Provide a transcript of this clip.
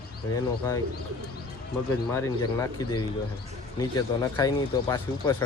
તો એનો કાંઈ મગજ મારીને ક્યાંક નાખી દેવી જોઈએ. નીચે તો નખાય નહીં, તો પાછી ઉપર.